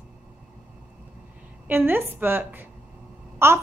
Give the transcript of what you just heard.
In this book,